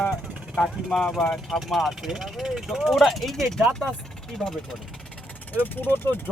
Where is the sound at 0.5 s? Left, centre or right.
Centre.